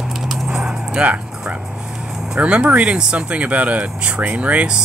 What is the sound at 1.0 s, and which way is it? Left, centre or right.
Music, right.